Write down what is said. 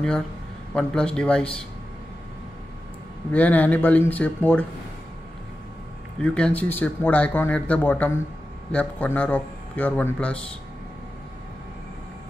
Your OnePlus device. When enabling safe mode, you can see safe mode icon at the bottom left corner of your OnePlus.